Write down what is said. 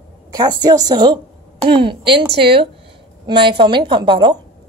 Castile soap into my foaming pump bottle.